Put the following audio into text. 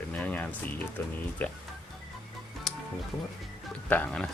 แต่เนื้องานสีตัวนี้จะ ผมก็ว่าต่างกันนะ